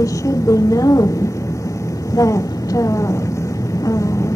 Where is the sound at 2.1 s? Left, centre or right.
Left.